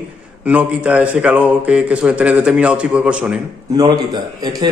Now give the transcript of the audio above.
No quita ese calor que suelen tener determinados tipos de colchones, ¿no? No lo quita. Es que